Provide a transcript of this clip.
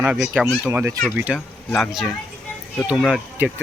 জানাবে কেমন তোমাদের ছবিটা লাগছে। তো তোমরা দেখতে।